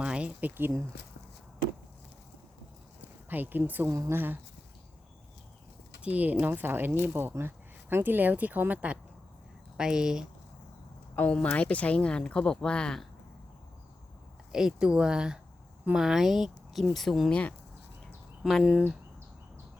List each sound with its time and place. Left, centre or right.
0.0 s speech: centre
3.2 s speech: right
3.8 s a woman's voice: right
4.1 s speech: right
6.0 s speech: right
9.7 s speech: centre
11.1 s speech: left
14.5 s speech: centre
18.6 s speech: centre